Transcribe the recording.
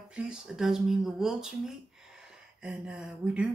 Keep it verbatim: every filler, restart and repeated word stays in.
Please. It does mean the world to me. And uh, we do.